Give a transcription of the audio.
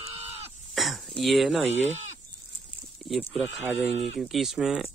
ये है ना, ये पूरा खा जाएंगे, क्योंकि इसमें।